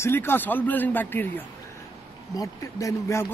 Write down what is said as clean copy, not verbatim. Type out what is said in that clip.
Silica solubilizing bacteria. Then we have